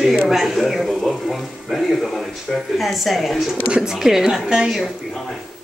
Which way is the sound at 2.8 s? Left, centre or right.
Centre.